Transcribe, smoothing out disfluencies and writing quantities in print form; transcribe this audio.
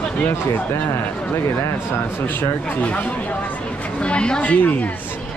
Look at that. Look at that, son. Some shark teeth. Jeez.